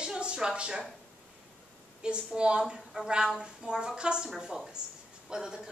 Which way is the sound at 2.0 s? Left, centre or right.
Centre.